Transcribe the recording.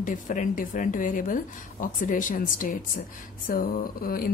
Different different variable oxidation states. So in